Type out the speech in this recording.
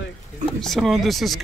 So this is.